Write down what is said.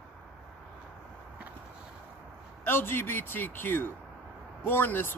LGBTQ, born this